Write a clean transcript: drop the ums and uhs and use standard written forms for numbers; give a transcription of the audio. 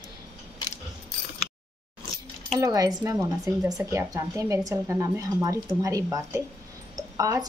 Hello guys, मैं मोना सिंह। जैसा कि आप जानते हैं मेरे चैनल का नाम है हमारी तुम्हारी बातें। तो आज